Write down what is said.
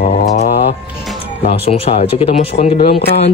Langsung saja kita masukkan ke dalam keranjang.